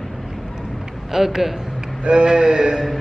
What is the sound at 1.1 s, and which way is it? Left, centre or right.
Speech, centre.